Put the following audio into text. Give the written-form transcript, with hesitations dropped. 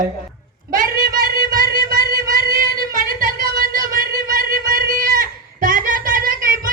ಬರ್ರಿ ಬರ್ರಿ ಬರ್ರಿ ಬರ್ರಿ ಬರ್ರಿ, ನಿಮ್ ಮನೆ ತನಕ ಬಂದು ಬರ್ರಿ ಬರ್ರಿ ಬರ್ರಿ, ತಾಜಾ ತಾಜಾ. ಕೈ.